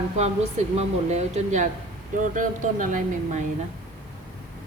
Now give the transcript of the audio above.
ความรู้สึกมาหมดแล้วจนอยากเริ่มต้นอะไรใหม่ๆนะ